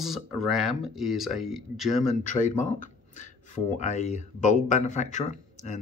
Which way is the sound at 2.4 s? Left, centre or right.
Centre.